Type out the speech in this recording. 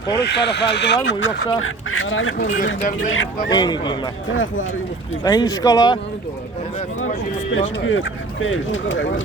Xoruz sarı fərqi var mı yoxsa Qaralı xoruz eyni qiymət? Ayaqları yumurtlayır. Və hindişqala? 35, 40, 5.